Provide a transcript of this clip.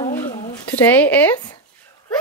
Today is?